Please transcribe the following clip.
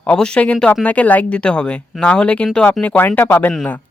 অবশ্যই কিন্তু আপনাকে লাইক দিতে হবে, না হলে কিন্তু আপনি কয়েনটা পাবেন না।